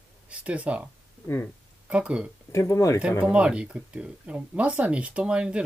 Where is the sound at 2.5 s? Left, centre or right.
Left.